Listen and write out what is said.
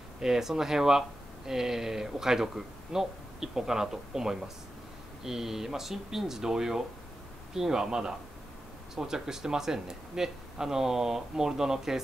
その辺は、お買い得の一本かなと思います。新品時同様、ピンはまだ装着してませんね。で、モールドのケース。